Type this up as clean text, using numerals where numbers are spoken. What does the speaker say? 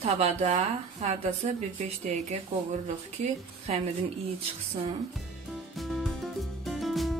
Tavada hardasa bir 5 dəqiqə qovururuq ki, xəmirin iyi çıxsın.